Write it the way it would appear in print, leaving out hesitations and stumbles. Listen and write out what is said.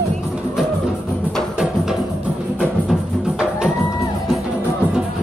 (no speech)